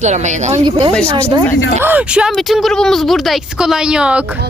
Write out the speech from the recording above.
Ama yine. Hangi Nerede? Şu an bütün grubumuz burada. Eksik olan yok.